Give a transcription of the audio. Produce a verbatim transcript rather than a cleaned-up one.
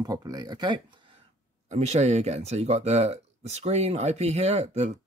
Properly, okay? Let me show you again. So you got the, the screen I P here, the